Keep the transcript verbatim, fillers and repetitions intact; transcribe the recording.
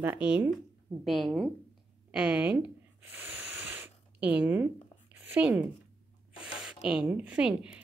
In bin and F in fin. F in fin.